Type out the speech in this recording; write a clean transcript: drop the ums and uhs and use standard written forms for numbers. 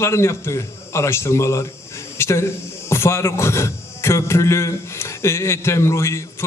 Yaptığı araştırmalar, işte Faruk Köprülü, Ethem Ruhi.